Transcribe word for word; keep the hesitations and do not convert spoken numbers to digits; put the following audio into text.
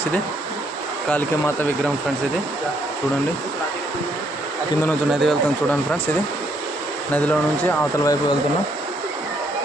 ఇది కాళికామాత విగ్రహం ఫ్రెండ్స్. ఇది చూడండి, కింద నుంచి నది వెళ్తుంది చూడండి ఫ్రెండ్స్. ఇది నదిలో నుంచి అవతల వైపు వెళ్తున్నాం.